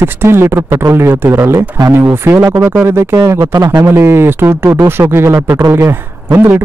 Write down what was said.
16 litre petrol ಹಿಡಿಯುತ್ತೆ ಇದರಲ್ಲಿ. ನೀವು ಫ್ಯೂಯಲ್ ಹಾಕೋಬೇಕಾದ್ರೆ ಇದಕ್ಕೆ ಗೊತ್ತಲ್ಲ, ಮಾಮೂಲಿ ಟೂ ಸ್ಟ್ರೋಕಿಗೆಲ್ಲ ಪೆಟ್ರೋಲ್ಗೆ 1 ಲೀಟರ್.